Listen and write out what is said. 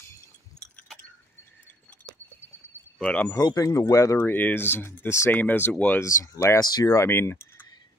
But I'm hoping the weather is the same as it was last year. I mean,